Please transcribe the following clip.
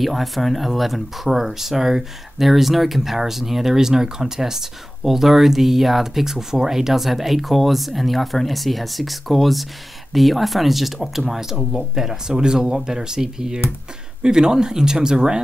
iPhone 11 Pro. So there is no comparison here, there is no contest. Although the Pixel 4a does have 8 cores and the iPhone SE has 6 cores, the iPhone is just optimized a lot better, so it is a lot better CPU. Moving on, in terms of RAM,